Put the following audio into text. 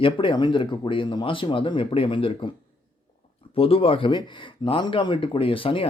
எப்படி அமைந்திருக்கக்கூடிய இந்த மாசி மாதம் எப்படி அமைந்திருக்கும்? பொதுவாகவே நான்காம் வீட்டுக்குடைய சனி